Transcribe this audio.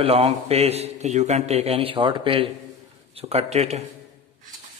Long page, so you can take any short page. So cut it.